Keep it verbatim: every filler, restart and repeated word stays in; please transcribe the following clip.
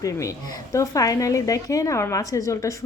প্রেমী। তো ফাইনালি দেখেন আমার মাছের ঝোলটা।